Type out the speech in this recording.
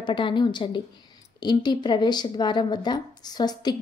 పటాన్ని ఉంచండి. ఇంటి ప్రవేశ ద్వారం వద్ద స్వస్తిక్.